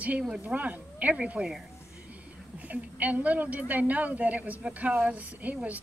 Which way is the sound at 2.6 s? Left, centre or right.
Right.